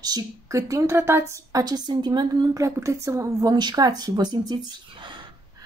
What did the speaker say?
Și cât timp tratați acest sentiment, nu prea puteți să vă mișcați, vă simțiți.